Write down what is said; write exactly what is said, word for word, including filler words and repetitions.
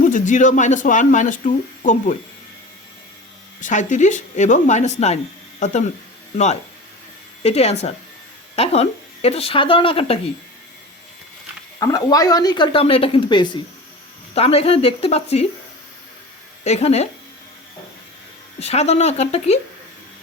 Zero minus one minus two কমপই সাঁত্রিশ এবং minus nine অর্থাৎ নয় এটাই অ্যান্সার। এখন এটা সাধারণ আকারটা কি? আমরা ওয়াই ওয়ান ইকালটা আমরা এটা কিন্তু পেয়েছি। তো আমরা এখানে দেখতে পাচ্ছি, এখানে সাধারণ আকারটা কি?